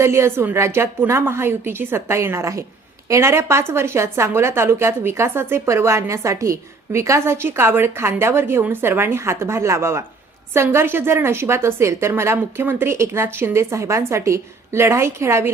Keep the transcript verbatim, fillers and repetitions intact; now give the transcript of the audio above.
बदलली असून राज्यात पुन्हा महायुतीची सत्ता येणार आहे. येणाऱ्या पाच वर्षात सांगोला तालुक्यात विकासाचे पर्व आणण्यासाठी विकासाची कावड खांद्यावर घेऊन सर्वांनी हातभार लावावा. संघर्ष जर नशिबात असेल तर मला मुख्यमंत्री एकनाथ शिंदे साहेबांसाठी लढाई खेळावी.